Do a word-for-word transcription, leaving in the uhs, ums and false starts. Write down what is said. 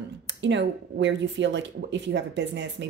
You know, where you feel like if you have a business, maybe